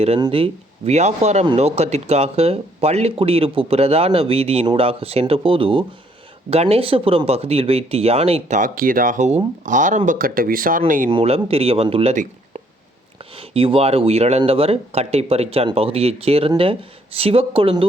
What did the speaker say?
இருந்து வியாபாரம் நோக்கத்திற்காக பள்ளி குடியிருப்பு பிரதான வீதியினூடாக சென்றபோது கணேசபுரம் பகுதியில் வைத்து யானை தாக்கியதாகவும் ஆரம்ப கட்ட விசாரணையின் மூலம் தெரிய வந்துள்ளது. இவ்வாறு உயிரிழந்தவர் கட்டைப்பறிச்சான் பகுதியைச் சேர்ந்த சிவக்கொழுந்து.